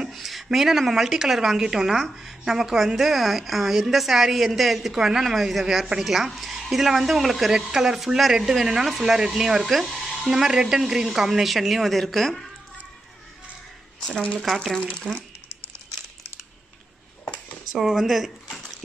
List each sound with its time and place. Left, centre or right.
0.0 s a woman's voice: centre
14.4 s a woman's voice: centre
14.8 s speech: left
17.2 s a sound: left
17.7 s a woman's voice: centre